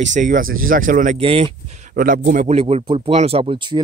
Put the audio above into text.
Serye, paske se sa sèl yon nèg genyen, lòt la ap goumen pou li, pou l pran l oswa pou l tiye l.